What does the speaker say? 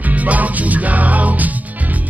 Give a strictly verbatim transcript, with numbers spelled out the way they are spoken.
About you now.